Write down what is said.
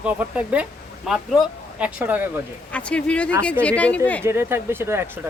Offer থাকবে মাত্র 100 টাকা গজে। আজকের ভিডিও থেকে যেটাই নিবে যেটাই থাকবে সেটা 100 টাকা।